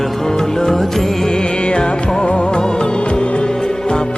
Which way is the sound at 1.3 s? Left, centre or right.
Left.